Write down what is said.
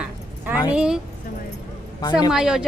आणि समायोजन.